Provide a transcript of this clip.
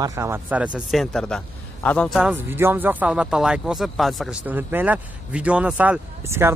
Marhamat, Sariosiyo Centerda. Aziz, videomiz yoqsa, albatta like bosib, подписка qilishni unutmanglar. Videoni sal ichkari.